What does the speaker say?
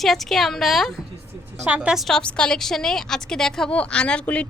আজকে আমরা শান্তাস টপস কালেকশনে আজকে দেখাবো আনারকলি।